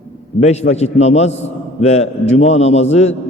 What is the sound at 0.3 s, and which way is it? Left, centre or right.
A man's voice, left.